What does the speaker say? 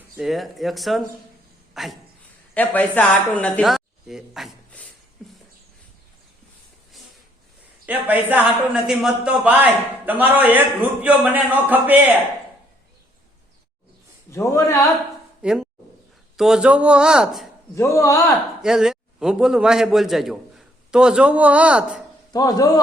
એ action, હાલ. એ પૈસા હાટું નથી. એ હાલ. એ પૈસા હાટું નથી મતતો ભાઈ, તમારો એક રૂપિયો મને નો ખપે. જોવો ને હાથ. એમ તો જોવો હાથ. જોવો હાથ. એ લે, હું બોલું વાહે બોલ જાજો. તો જોવો હાથ. તો જોવો.